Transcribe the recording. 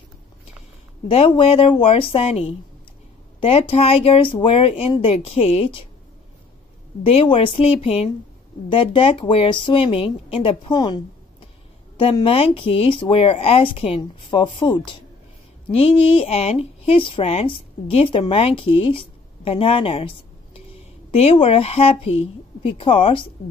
The weather was sunny. The tigers were in their cage. They were sleeping. The ducks were swimming in the pond. The monkeys were asking for food. Nini and his friends gave the monkeys bananas. They were happy because